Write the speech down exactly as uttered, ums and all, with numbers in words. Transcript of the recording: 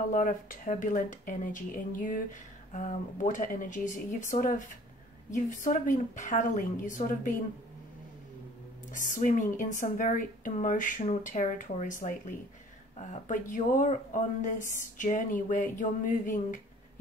A lot of turbulent energy, and you, um, water energies, you've sort of, you've sort of been paddling, you've sort of been swimming in some very emotional territories lately. Uh, but you're on this journey where you're moving.